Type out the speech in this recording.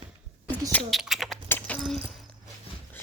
Тільки що?